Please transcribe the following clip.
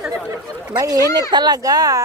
Mainit talaga.